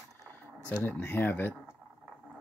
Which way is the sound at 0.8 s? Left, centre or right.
Left.